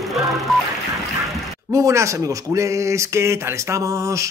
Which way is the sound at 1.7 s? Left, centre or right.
Right.